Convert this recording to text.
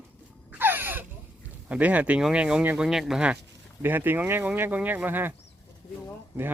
อันนี้หาติงงแงงงแงงงแงงดูฮะเดี๋ยวหาติงงแงงงแงงงแงงดูฮะ